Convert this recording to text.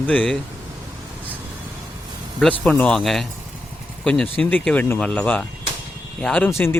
Plus பண்ணுவாங்க? கொஞ்சம் சிந்திக்க வேண்டும் அல்லவா? யாரும்.